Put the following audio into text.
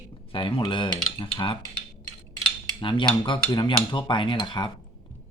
ใส่ให้หมดเลยนะครับ น้ำยำก็คือน้ำยำทั่วไปเนี่ยแหละครับ